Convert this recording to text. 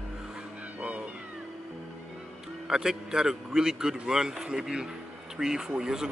I think they had a really good run maybe 3-4 years ago.